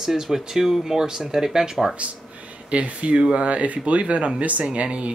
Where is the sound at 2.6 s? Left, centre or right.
Right.